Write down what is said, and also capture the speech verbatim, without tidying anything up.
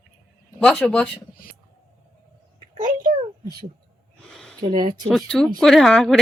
বসো বসো। আসো, চলে যাচ্ছে। ও চুপ করে হা করে।